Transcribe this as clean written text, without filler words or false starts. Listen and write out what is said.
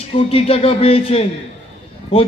কোটি টাকা পেয়েছেন।